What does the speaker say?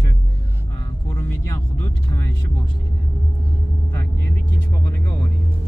Ko'rinmaydigan hudud kamayishni boshlaydi. Так, endi ikkinchi pog'onaga oling.